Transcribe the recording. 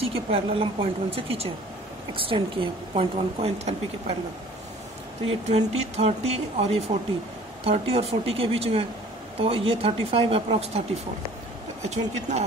के पैरेलल हम 0.1 से खींचे, एक्सटेंड किए 0.1 को एंथैल्पी के पैरेलल। तो ये 20, 30 और ये 40, 30 और 40 के बीच में, तो ये 35 अप्रॉक्स 34। तो H1 कितना?